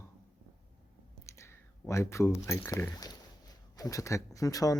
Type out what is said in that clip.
와이프 바이크를 훔쳐.